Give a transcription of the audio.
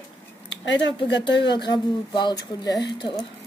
А это я приготовила крабовую палочку для этого.